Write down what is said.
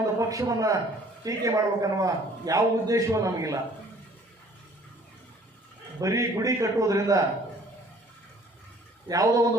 ಒಂದು ಪಕ್ಷವನ್ನ ಟೀಕೆ ಮಾಡ್ಬೇಕನ್ನುವ ಯಾವ ಉದ್ದೇಶವೂ ನಮಗಿಲ್ಲ. ಬರೀ ಗುಡಿ ಕಟ್ಟುವುದರಿಂದ ಯಾವುದೋ ಒಂದು.